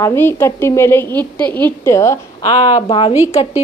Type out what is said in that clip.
ಬಾವಿ ಕಟ್ಟಿ ಮೇಲೆ ಇಟ್ಟು ಇಟ್ಟು ಆ ಬಾವಿ ಕಟ್ಟಿ.